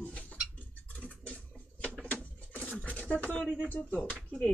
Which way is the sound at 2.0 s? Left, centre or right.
Left.